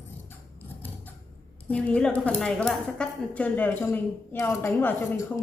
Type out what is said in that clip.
Lưu ý là cái phần này các bạn sẽ cắt trơn đều cho mình, eo đánh vào cho mình không.